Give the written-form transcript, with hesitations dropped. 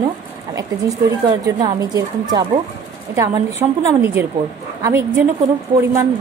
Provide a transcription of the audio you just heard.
একটা জিনিস তৈরি করার জন্য আমি যেরকম চাবো, এটা আমার সম্পূর্ণ আমার নিজের উপর। আমি এর জন্য কোনো পরিমাণ।